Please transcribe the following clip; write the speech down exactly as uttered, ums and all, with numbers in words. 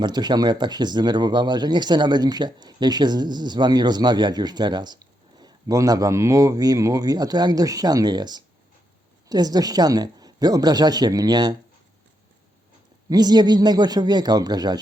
Martusia moja tak się zdenerwowała, że nie chce nawet im się, jej się z, z wami rozmawiać już teraz. Bo ona wam mówi, mówi, a to jak do ściany jest. To jest do ściany. Wyobrażacie mnie. Nic niewinnego człowieka obrażacie.